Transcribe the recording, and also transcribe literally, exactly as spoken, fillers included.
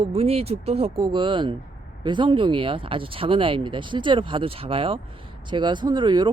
무늬 죽도석곡은 외성종이에요. 아주 작은 아이입니다. 실제로 봐도 작아요. 제가 손으로 요렇게.